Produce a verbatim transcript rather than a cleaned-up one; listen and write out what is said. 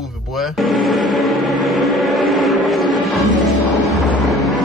Boy.